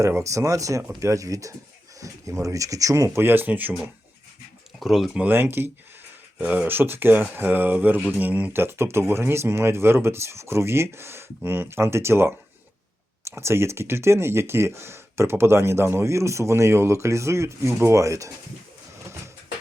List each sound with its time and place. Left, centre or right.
0.2 s speech: right
3.2 s speech: right
4.8 s speech: centre
5.3 s speech: right
6.4 s speech: centre
6.7 s speech: right